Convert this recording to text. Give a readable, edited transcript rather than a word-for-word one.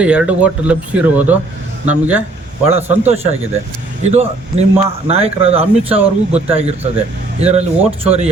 2 vote ಲಭಿಸಿರುವುದು ನಮಗೆ ಭಾಳ ಸಂತೋಷ ಆಗಿದೆ. ಇದು ನಿಮ್ಮ ನಾಯಕರಾದ ಅಮಿತ್ ಶಾ ಅವ್ರಿಗೂ ಗೊತ್ತಾಗಿರ್ತದೆ. ಇದರಲ್ಲಿ ವೋಟ್ ಚೋರಿ.